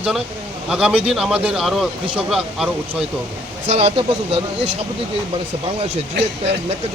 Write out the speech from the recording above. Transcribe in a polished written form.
জানাই। আগামী দিন আমাদের আরও কৃষকরা আরও উৎসাহিত হবে। স্যার, আরেকটা প্রশ্ন স্যার, এই সাম্প্রতিক মানে বাংলাদেশে যে একটা।